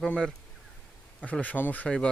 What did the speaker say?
রকমের আসলে সমস্যা এবার।